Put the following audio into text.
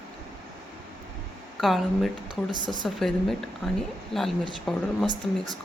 काळं मीठ, थोडंसं सफेद मीठ आणि लाल मिरची पावडर मस्त मिक्स.